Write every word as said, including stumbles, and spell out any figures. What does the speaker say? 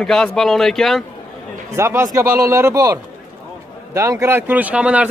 Gaz balon ekan. Zapaska balonlari bor. Domkrat, ключ, hamma narsa.